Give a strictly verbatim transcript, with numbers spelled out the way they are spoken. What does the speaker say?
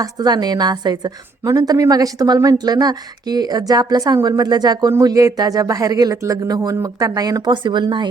जाणं येणं असायचं. म्हणून तर मी मगाशी तुम्हाला म्हटलं ना की ज्या आपल्या सांगोलमधल्या ज्या कोण मुली आहेत, ज्या बाहेर गेल्यात लग्न होऊन, मग त्यांना येणं पॉसिबल नाही.